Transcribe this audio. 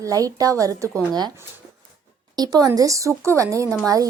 லைட்டாக வறுத்துக்கோங்க. இப்போ வந்து சுக்கு வந்து இந்த மாதிரி.